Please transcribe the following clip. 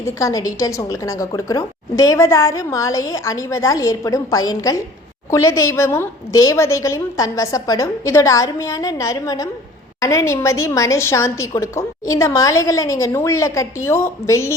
இதுக்கான டீட்டெயில்ஸ் உங்களுக்கு நாங்கள் கொடுக்குறோம். தேவதாரு மாலையை அணிவதால் ஏற்படும் பயன்கள்: குலதெய்வமும் தேவதைகளையும் தன்வசப்படும். இதோட அருமையான நறுமணம் மன நிம்மதி, மன சாந்தி கொடுக்கும். இந்த மாலைகளை நீங்கள் நூலில் கட்டியோ வெள்ளி